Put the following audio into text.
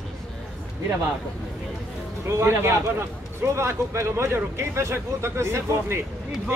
Mire vártok még? Szlovákiában a szlovákok meg a magyarok képesek voltak összefogni. Így van.